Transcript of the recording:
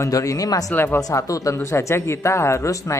Houndour ini masih level 1, tentu saja kita harus naik.